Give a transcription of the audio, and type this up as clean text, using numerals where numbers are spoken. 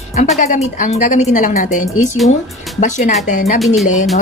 Ang gagamitin na lang natin is yung basyo natin na binili, no?